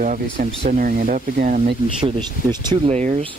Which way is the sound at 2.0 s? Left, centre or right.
Centre.